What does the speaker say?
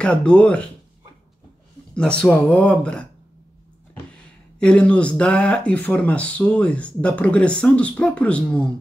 Cador, na sua obra, ele nos dá informações da progressão dos próprios mundos.